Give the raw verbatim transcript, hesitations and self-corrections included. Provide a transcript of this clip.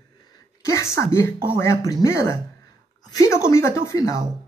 Quer saber qual é a primeira? Fica comigo até o final.